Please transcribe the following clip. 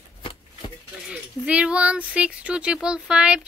0162555।